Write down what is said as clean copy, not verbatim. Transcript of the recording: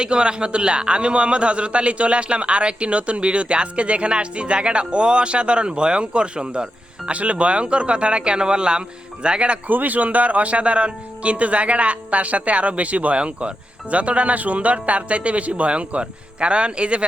আলাইকুম রহমতুল্লাহ। আমি মোহাম্মদ হজরত আলী চলে আসলাম আরো একটি নতুন ভিডিওতে। আজকে যেখানে আসছি জায়গাটা অসাধারণ ভয়ঙ্কর সুন্দর। আসলে ভয়ঙ্কর কথাটা কেন বললাম, জায়গাটা খুবই সুন্দর অসাধারণ, কিন্তু জায়গাটা তার সাথে আরো বেশি ভয়ঙ্কর। যতটা না সুন্দর তার চাইতে বেশি ভয়ঙ্কর। কারণ এই যে